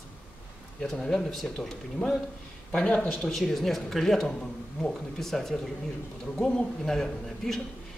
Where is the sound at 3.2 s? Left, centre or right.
Centre.